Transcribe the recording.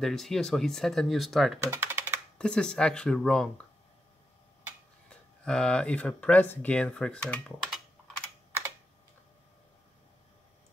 That is here, so he set a new start, but this is actually wrong. If I press again, for example,